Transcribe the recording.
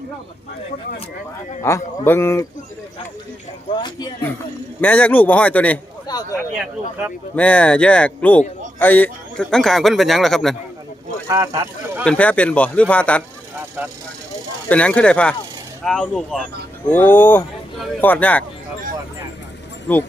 อ่ะเบิ่งแม่แยกลูกบ่ห้อยตัวนี้ ครับแยกลูกครับ แม่แยกลูก ไอ้ทั้งข้างเพิ่นเป็นหยังล่ะครับนั่น ผ่าตัด เป็นแพ้เป็นบ่หรือผ่าตัด ผ่าตัด เป็นหยังคือได้ผ่า เอาลูกออก โอ้คลอดยาก ครับคลอดยาก ลูก